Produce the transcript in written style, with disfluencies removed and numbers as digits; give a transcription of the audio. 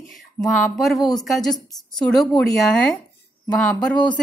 वहां पर वो उसका जो सूडोपोडिया है वहां पर वो उसे।